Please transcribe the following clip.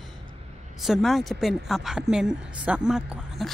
ส่วนมากจะเป็นอพาร์ตเมนต์ซะมากกว่านะคะ